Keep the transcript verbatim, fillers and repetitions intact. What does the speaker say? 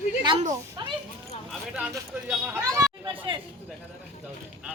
নামবো।